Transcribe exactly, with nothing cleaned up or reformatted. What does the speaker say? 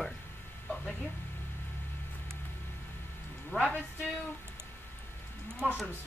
Oh, thank you. Rabbit stew. Mushroom stew.